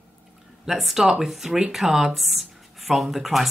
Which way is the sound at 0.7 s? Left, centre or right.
Centre.